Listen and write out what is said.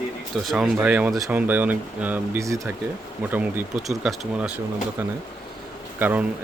তো শাওন ভাই, আমাদের শাওন ভাই অনেক বিজি থাকে, মোটামুটি প্রচুর কাস্টমার আসে ওনার দোকানে, কারণ।